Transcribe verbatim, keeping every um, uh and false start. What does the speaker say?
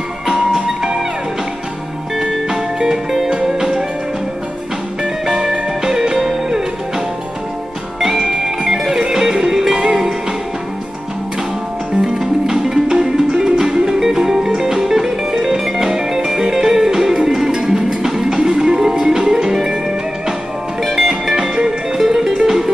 (no speech)